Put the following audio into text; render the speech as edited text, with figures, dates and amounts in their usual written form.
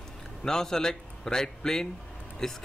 Now select right plane,